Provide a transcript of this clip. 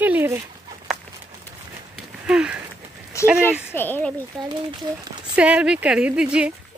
के लिए रे। ठीक है, शेयर भी कर दीजिए। शेयर भी कर ही दीजिए।